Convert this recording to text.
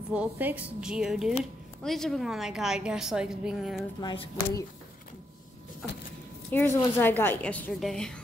Vulpix, Geodude. Well, these are the ones I got, I guess, like, the beginning of my school year. Here's the ones I got yesterday.